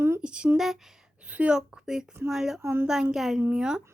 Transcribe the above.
Bunun içinde su yok. Büyük ihtimalle ondan gelmiyor.